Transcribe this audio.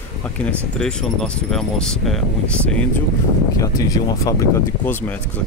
Aqui nesse trecho nós tivemos um incêndio que atingiu uma fábrica de cosméticos.